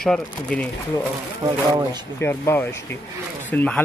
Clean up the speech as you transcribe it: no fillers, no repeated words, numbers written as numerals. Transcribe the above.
جنيه. حلو قوي. في 24. في 24. بس المحل.